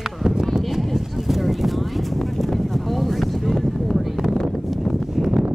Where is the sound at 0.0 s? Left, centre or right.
Centre.